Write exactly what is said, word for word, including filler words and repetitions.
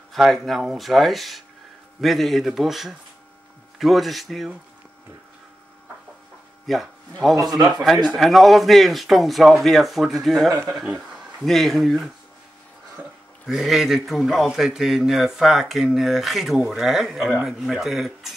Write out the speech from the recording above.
Ga ik naar ons huis, midden in de bossen, door de sneeuw. Ja, half vier. En, en half negen stond ze alweer voor de deur. Negen uur. We reden toen altijd in, uh, vaak in uh, Giethoorn, hè? Oh ja, met, met ja. de